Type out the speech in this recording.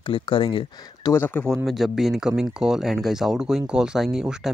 Click करेंगे तो guys आपके फ़ोन में जब भी incoming call and guys outgoing calls आएंगी उस टाइम।